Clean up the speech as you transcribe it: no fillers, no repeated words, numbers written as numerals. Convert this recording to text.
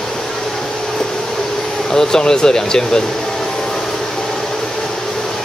他说撞垃圾2000分。